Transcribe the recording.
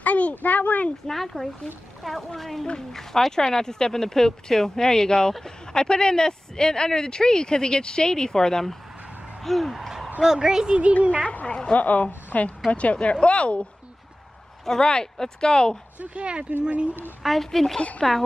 I mean, that one's not Gracie. That one. I try not to step in the poop too. There you go. I put in this in under the tree because it gets shady for them. Well, Gracie's eating that pile. Uh-oh. Okay, watch out there. Whoa! All right, let's go. It's okay. I've been running. I've been kicked by a